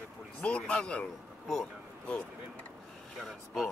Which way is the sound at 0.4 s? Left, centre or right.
Centre.